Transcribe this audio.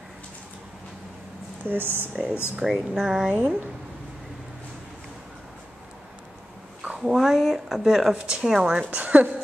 This is grade 9. Quite a bit of talent.